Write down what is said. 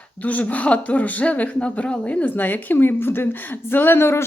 Дуже багато рожевих набрала. Я не знаю, якими буде зелено-рожевий.